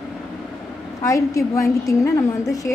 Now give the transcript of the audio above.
oil tube வாங்கிட்டிங்கன்னா நம்ம வந்து